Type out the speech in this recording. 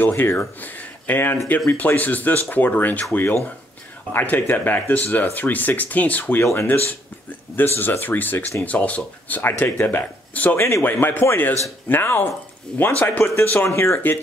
Here, and it replaces this 1/4 inch wheel. I take that back. This is a 3/16 wheel, and this is a 3/16 also. So I take that back. So anyway, my point is, now once I put this on here, it